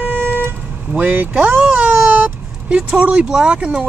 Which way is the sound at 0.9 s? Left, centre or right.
Right.